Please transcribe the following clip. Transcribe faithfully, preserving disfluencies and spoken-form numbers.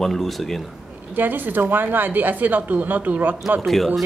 One loose again. Yeah, this is the one I did. I said not to, not to rot, not to Okay, pull.